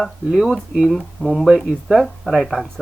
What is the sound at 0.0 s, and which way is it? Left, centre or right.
Speech, centre.